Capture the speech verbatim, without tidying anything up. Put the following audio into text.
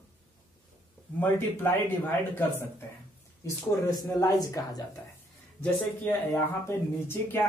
Multiply divide कर सकते हैं, इसको रेशनलाइज कहा जाता है। जैसे कि यहाँ पे नीचे क्या।